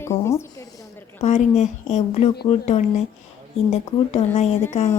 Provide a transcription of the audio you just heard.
பாருங்கள் எவ்வளோ கூட்டம்னு. இந்த கூட்டம்லாம் எதுக்காக?